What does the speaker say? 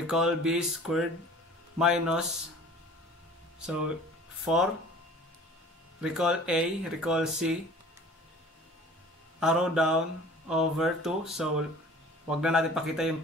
Recall b squared minus, so 4, recall A, recall C, arrow down over 2. So wag na natin pakita yung